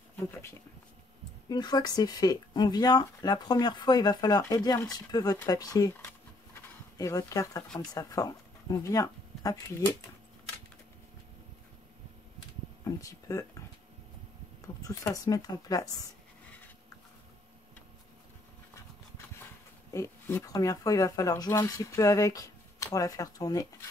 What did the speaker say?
Mon papier. Une fois que c'est fait, on vient, la première fois, il va falloir aider un petit peu votre papier et votre carte à prendre sa forme. On vient appuyer un petit peu pour que tout ça se mette en place. Et les premières fois, il va falloir jouer un petit peu avec pour la faire tourner.